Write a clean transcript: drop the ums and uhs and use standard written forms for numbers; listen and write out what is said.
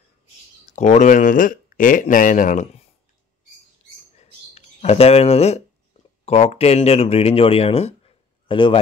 Code വരുന്നത് A9 ആണ്. അടുത്ത വരുന്നത് കോക്ടെയിലിന്റെ ഒരു ബ്രീഡിംഗ് ജോഡിയാണ്. അതിൽ.